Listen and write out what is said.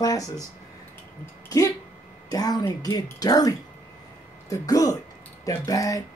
Classes. Get down and get dirty. The good, the bad,